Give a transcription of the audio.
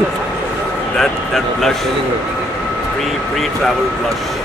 That blush, pre-travel blush.